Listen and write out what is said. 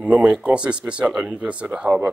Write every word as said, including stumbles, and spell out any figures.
Nommé conseiller spécial à l'université de Harvard.